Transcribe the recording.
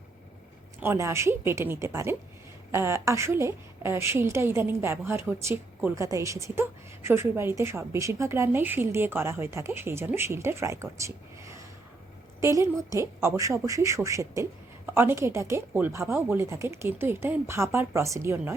অনায়াসেই বেটে নিতে পারেন। আসলে শিলটা ইদানিং ব্যবহার হচ্ছে, কলকাতায় এসেছি তো, শ্বশুরবাড়িতে সব বেশিরভাগ রান্নাই শিল দিয়ে করা হয়ে থাকে, সেই জন্য শিলটা ট্রাই করছি। তেলের মধ্যে অবশ্যই অবশ্যই সর্ষের তেল, অনেকে এটাকে ওল ভাপাও বলে থাকেন, কিন্তু এটা ভাপার প্রসিডিওর নয়।